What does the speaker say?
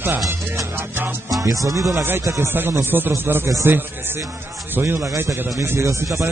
Y el sonido La Gaita que está con nosotros, claro que sí. Sonido La Gaita que también se dio cita para